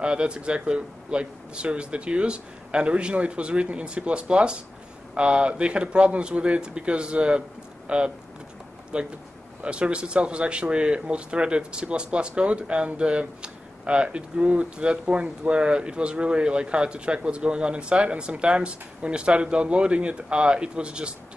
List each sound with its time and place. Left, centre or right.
0.0 s speech: right